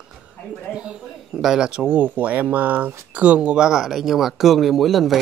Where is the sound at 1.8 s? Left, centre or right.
Right.